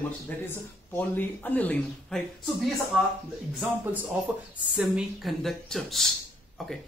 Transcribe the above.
That is polyaniline, right? So these are the examples of semiconductors. Okay.